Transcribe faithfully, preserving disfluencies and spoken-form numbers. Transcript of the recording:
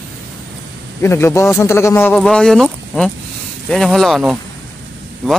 Yun, naglabasan talaga mga kababayan, no? Huh? Yan yung halaan, no? Diba?